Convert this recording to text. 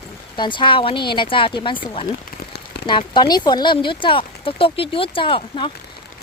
ต๋อนเช้าวันนี้นะเจ้า ตี้บ้านสวนนะ ต๋อนนี้ฝนเริ่มหยุดเจ้า ตกๆ หยุดๆ เจ้าเนาะ